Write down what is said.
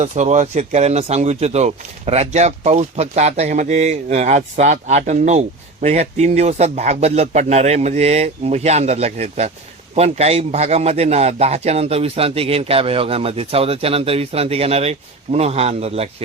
सर्व शेतकऱ्यांना सांगू इच्छितो, राज्यात पाऊस फक्त आता ह्यामध्ये आज 7, 8 आणि 9 म्हणजे ह्या 3 दिवसात भाग बदलत पडणार आहे. म्हणजे हे अंदाज लक्षात येतात. पण काही भागामध्ये ना 10च्या नंतर विश्रांती घेईन, काय भागामध्ये 14च्या नंतर विश्रांती घेणार आहे, म्हणून हा अंदाज लक्षात.